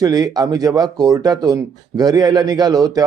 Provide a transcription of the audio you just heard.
Actually आम्ही जेव्हा कोर्टातून घरी यायला निघालो तेव्हा.